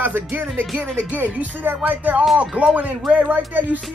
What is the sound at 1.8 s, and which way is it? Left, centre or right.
Speech, right.